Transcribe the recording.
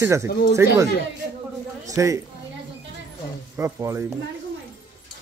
ସେଇଠି ବସି, ସେଇ ପଳେଇବି।